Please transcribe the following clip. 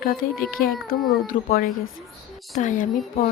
উঠাতেই দেখি একদম রৌদ্র পড়ে গেছে। তাই আমি।